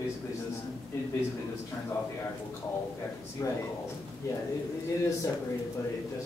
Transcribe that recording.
Basically just turns off the actual call, the actual SQL calls. Yeah, it is separated, but it doesn't.